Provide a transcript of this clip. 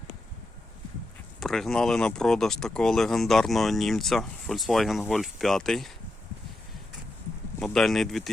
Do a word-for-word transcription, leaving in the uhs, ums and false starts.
Пригнали на продаж такого легендарного німця Volkswagen Golf п'ять. Модельний.